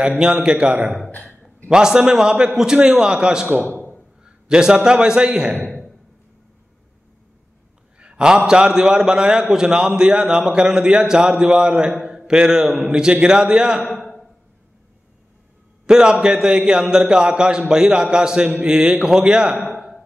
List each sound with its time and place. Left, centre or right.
0.2 s a man's voice: centre
1.1 s a sound: left
1.7 s a man's voice: centre
3.7 s a sound: left
4.2 s a man's voice: centre
8.0 s a man's voice: centre
15.9 s a man's voice: centre